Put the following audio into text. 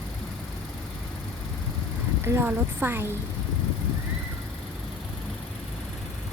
รอรถไฟ